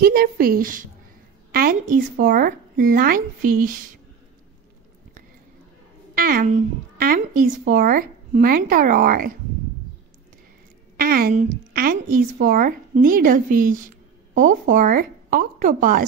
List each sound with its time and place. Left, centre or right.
0.0 s a woman's voice: right
6.1 s a woman's voice: right
11.0 s a woman's voice: right